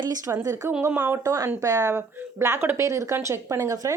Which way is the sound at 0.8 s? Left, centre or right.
Right.